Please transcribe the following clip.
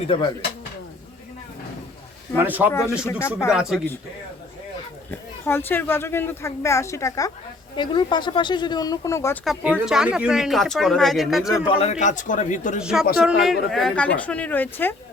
নিতে পারবে, মানে সব ধরনের সুযোগ সুবিধা আছে কিন্তু। ফলসের গজও কিন্তু থাকবে 80 টাকা। এগুলোর পাশাপাশি যদি অন্য কোনো গজ কাপড় চান আপনারা নিতে পারেন। ভাইদের কাছে কাজ করা, ভিতরে সব ধরনের কালেকশনই রয়েছে।